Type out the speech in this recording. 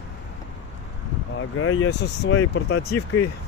Ага, я все со своей портативкой.